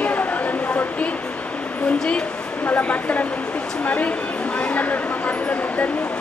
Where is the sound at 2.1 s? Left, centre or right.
Left.